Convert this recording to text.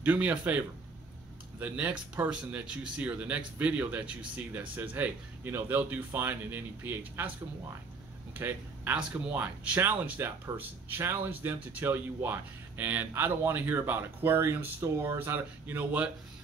Do me a favor. The next person that you see or the next video that you see that says, hey, you know, they'll do fine in any pH, ask them why. Okay? Ask them why. Challenge that person. Challenge them to tell you why. And I don't want to hear about aquarium stores. You know what?